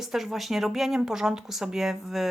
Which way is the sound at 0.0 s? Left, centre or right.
Centre.